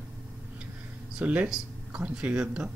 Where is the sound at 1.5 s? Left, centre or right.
Centre.